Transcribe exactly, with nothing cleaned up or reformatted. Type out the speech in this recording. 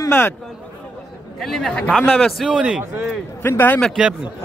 محمد محمد بسيوني، فين بهايمك يا ابني؟